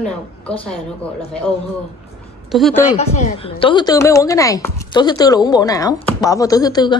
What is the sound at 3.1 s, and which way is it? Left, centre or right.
A woman's voice, left.